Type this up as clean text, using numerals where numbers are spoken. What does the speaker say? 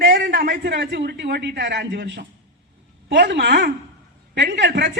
ரெண்டு அமைச்சரை வச்சு உருட்டி ஓட்டிட்டாரு 5 வருஷம். போதுமா? பெண்கள் பிரச்சனை.